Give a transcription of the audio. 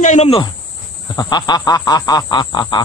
이놈들.